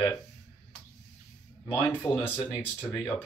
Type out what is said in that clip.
That mindfulness, it needs to be